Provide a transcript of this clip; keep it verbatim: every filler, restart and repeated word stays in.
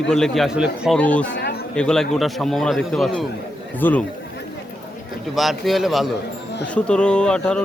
করলে কি আসলে খরচ এগুলা কি ওঠার সম্ভাবনা দেখতে পাচ্ছি? জুলুম। একটু বাড়তি হলে ভালো। সতেরো আঠারো।